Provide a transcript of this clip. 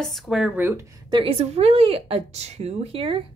Square root, there is really a 2 here.